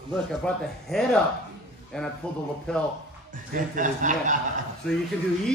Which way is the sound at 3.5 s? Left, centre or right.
Right.